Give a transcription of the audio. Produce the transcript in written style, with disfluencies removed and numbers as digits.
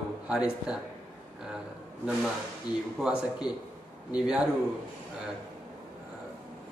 ಹಾರೈಸ್ತಾ ನಮ್ಮ ಈ ಉಪವಾಸಕ್ಕೆ ನೀವ್ಯಾರು.